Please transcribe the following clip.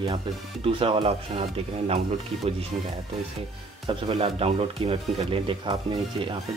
यहाँ पे दूसरा वाला ऑप्शन आप देख रहे हैं डाउनलोड की पोजीशन का है, तो इसे सबसे पहले आप डाउनलोड की मैपिंग कर लें। देखा आपने नीचे यहाँ पे।